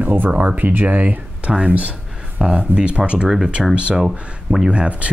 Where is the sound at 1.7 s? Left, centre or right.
Right.